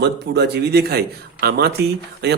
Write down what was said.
મધપુડા જેવી દેખાય. આમાંથી અહીંયા.